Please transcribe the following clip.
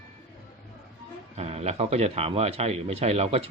แล้วเขาก็จะถามว่าใช่หรือไม่ใช่เราก็